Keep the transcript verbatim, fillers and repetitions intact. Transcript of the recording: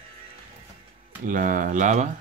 La lava.